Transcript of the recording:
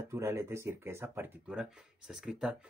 Natural, es decir, que esa partitura está escrita.